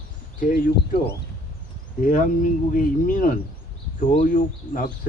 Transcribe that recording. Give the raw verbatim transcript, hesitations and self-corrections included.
제육 조 대한민국의 인민은 교육 납세.